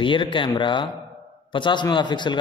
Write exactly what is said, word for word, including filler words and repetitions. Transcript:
Rear camera पचास megapixel का।